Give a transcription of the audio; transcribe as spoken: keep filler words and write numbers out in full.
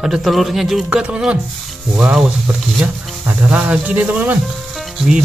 Ada telurnya juga teman-teman. Wow, sepertinya ada lagi nih teman-teman. Wih.